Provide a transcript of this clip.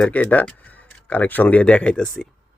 এটা কানেকশন দিয়ে দেখাইতেছি।